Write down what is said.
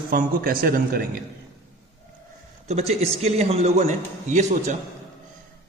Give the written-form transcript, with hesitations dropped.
Firm को कैसे run करेंगे। तो बच्चे इसके लिए हम लोगों ने ये सोचा।